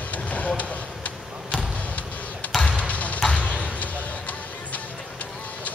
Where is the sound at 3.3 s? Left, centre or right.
Left.